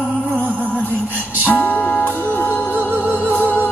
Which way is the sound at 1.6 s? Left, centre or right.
Left.